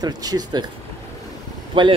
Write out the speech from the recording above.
Чистых.